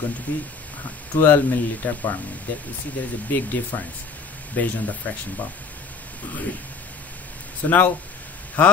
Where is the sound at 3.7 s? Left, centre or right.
Left.